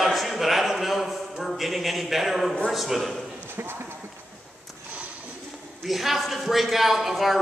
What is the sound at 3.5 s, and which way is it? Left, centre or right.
Clip-clop, right.